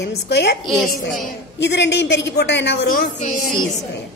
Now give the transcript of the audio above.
M square A square. இது ரெண்டையும் பெருக்கி போட்டா என்ன வரும்? C square.